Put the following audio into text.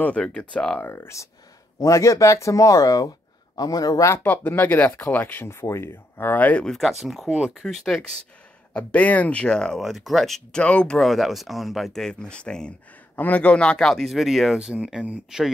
Other guitars. When I get back tomorrow, I'm going to wrap up the Megadeth collection for you. All right? We've got some cool acoustics, a banjo, a Gretsch Dobro that was owned by Dave Mustaine. I'm going to go knock out these videos and show you.